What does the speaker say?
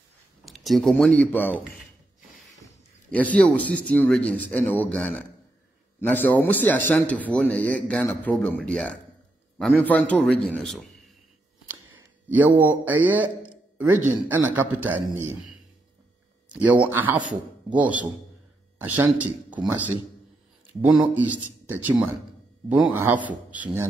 Ti nkɔmmɔ no yi paa o. Yɛsi yɛwɔ 16 regions ɛna ɛwɔ Ghana. Na sɛ wɔn se Ashantifoɔ na ɛyɛ Ghana problem deɛ a, maame mfa nto region no so. Yɛwɔ ɛyɛ region ɛna capital nie. Yɛwɔ Ahafo, Goaso, Ashanti, Kumasi, Bono East, Techiman, Bono Ahafo, Sunyani.